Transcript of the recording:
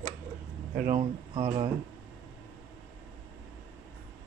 Around आ रहा है।